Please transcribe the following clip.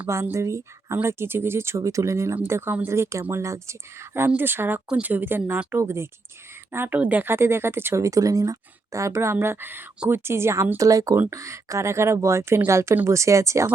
বান্ধবী আমরা কিছু কিছু ছবি তুলে নিলাম। দেখো আমাদেরকে কেমন লাগছে। আর আমি তো সারাক্ষণ ছবিতে নাটক দেখি, নাটক দেখাতে দেখাতে ছবি তুলে নিলাম। তারপরে আমরা ঘুরছি যে আমতলায় কোন কারা কারা বয়ফ্রেন্ড গার্লফ্রেন্ড বসে আছে।